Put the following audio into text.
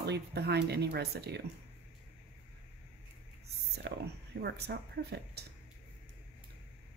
Leave behind any residue. So it works out perfect.